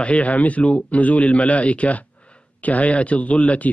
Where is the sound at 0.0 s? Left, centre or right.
Left.